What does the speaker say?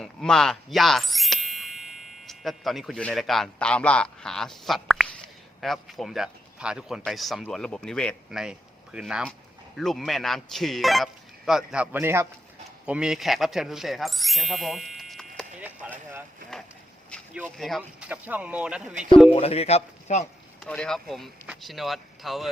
มายา และตอนนี้คุณอยู่ในรายการตามล่าหาสัตว์นะครับ ผมจะพาทุกคนไปสำรวจระบบนิเวศในผืนน้ำลุ่มแม่น้ำชีกันครับ ก็ครับวันนี้ครับ ผมมีแขกรับเชิญพิเศษครับเชิญครับผม นี่ได้ขอแล้วใช่ไหมอยู่ผม นี่ครับ กับช่องโมนัทวิทย์ครับ โมนัทวิทย์ครับ ช่อง สวัสดีครับผมชินวัตรทาวเวอร์